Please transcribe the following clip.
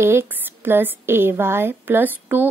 X plus AY plus 2.